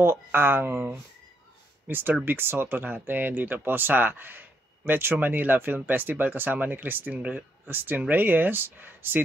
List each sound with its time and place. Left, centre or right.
0.0 s speech: right